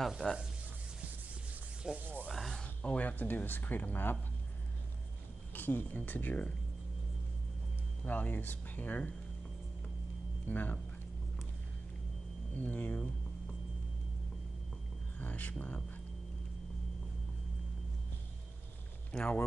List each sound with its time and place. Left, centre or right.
0.2 s speech: right
2.0 s rub: right
2.2 s a sound: centre
2.5 s speech: left
5.5 s speech: left
8.0 s speech: left
10.4 s speech: left
12.5 s speech: left
15.1 s speech: left
19.1 s speech: left